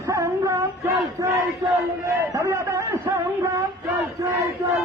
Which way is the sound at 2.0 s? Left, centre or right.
Right.